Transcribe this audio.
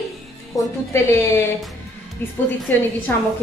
Con tutte le disposizioni, diciamo, che